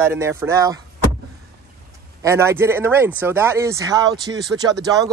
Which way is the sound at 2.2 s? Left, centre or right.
Centre.